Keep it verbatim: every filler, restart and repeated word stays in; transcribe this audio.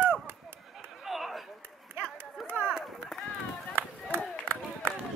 Ja, super.